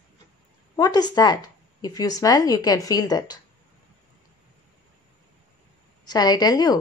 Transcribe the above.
What is that? If you smell, you can feel that. Shall I tell you?